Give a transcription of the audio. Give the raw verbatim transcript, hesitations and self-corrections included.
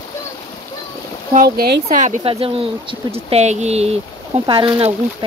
Com alguém, sabe? Fazer um tipo de tag comparando algum pé.